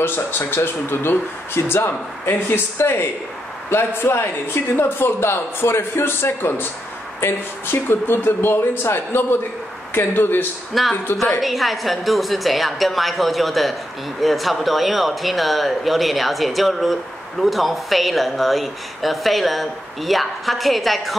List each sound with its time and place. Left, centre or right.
0.0 s speech: left
10.7 s speech: centre